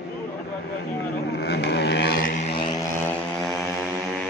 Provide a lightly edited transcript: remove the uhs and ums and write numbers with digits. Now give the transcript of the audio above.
Dua-duanya.